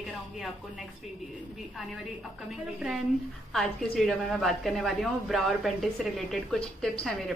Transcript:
कराऊंगी आपको next video भी आने वाली upcoming. Hello friend, आज के इस वीडियो में मैं बात करने वाली हूँ ब्रा और पैंटी से रिलेटेड कुछ टिप्स हैं मेरे।